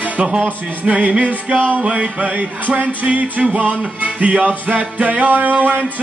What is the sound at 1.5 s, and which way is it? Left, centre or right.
Music, right.